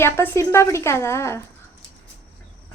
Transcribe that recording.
அப்ப சிம்பா பிடிக்காதா?